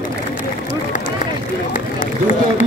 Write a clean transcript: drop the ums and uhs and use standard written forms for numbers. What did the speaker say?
दोस्तों।